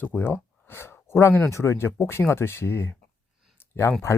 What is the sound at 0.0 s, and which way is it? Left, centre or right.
Speech, left.